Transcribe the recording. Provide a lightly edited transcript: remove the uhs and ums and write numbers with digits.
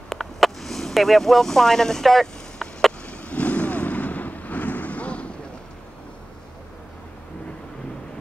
Okay, we have Will Klein on the start.